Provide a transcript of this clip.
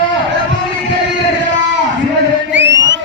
சிறப்புமிக்க வீரர்களா? சிவகங்கை.